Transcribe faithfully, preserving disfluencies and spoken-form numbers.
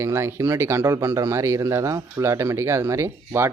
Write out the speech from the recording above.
ஓகேங்களா? Humidity control பண்ணுற மாதிரி இருந்தால் தான் ஃபுல் ஆட்டோமேட்டிக்காக அது மாதிரி வாட்டர்.